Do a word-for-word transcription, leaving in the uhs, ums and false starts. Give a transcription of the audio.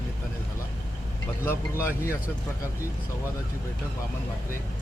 निमित्ताने झाला. बदलापूरलाही अशाच प्रकारची संवादाची बैठक वामन म्हात्रे.